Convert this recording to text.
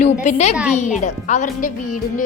ലൂപ്പിന്റെ വീട്, അവരുടെ വീടിന്റെ.